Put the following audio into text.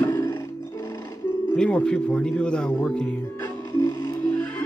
I need more people. I need people that are working here.